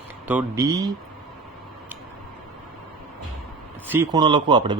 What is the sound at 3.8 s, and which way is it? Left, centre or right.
Speech, centre.